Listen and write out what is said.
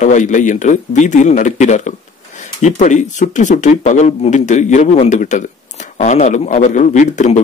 பரவாயில்லை என்று வீதியில் நடக்கிறார்கள். இப்படி சுற்றி சுற்றி பகல் முடிந்து இரவு வந்துவிட்டது. ஆனாலும் அவர்கள் வீடு திரும்ப.